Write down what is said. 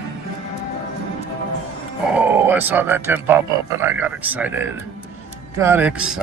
Oh, I saw that 10 pop up and I got excited. Got excited.